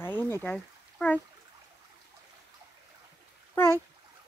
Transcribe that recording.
Bray, in you go. Bray. Bray.